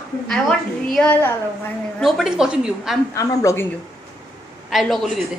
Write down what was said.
I want real Aloma. Nobody's watching you. I'm not vlogging you. I vlog only Dede.